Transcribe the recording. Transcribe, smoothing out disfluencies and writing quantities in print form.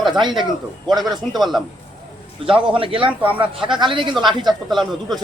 আমরা জানি না, কিন্তু পরে করে শুনতে পারলাম। তো যা হোক ওখানে গেলাম, তো আমরা থাকাকালীনই কিন্তু লাঠি চার্জ করতে লাগলো দুটো।